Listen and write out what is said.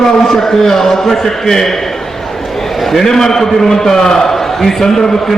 ಅವಕಾಶಕ್ಕೆ ಎಡೆ ಮಾಡಿಕೊಟ್ಟಿರುವಂತಹ ಈ ಸಂದರ್ಭಕ್ಕೆ.